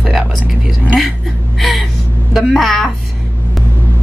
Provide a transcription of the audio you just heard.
Hopefully that wasn't confusing. The math.